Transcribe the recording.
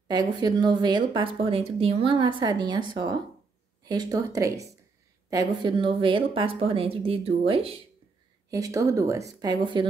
Pego o fio do novelo, passo por dentro de uma laçadinha só, restor 3. Pego o fio do novelo, passo por dentro de duas, restor duas. Pego o fio do